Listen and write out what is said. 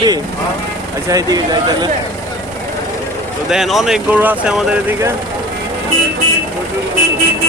আচ্ছা, এইদিকে যাই তাহলে। তো দেখেন অনেক গরু আছে আমাদের এদিকে, প্রচুর গরু।